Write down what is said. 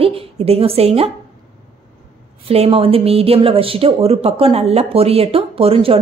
இதையும் செய்யுங்க. ஃப்ளேமை வந்து மீடியமில் வச்சுட்டு ஒரு பக்கம் நல்லா பொரியட்டும். பொரிஞ்சோடனே.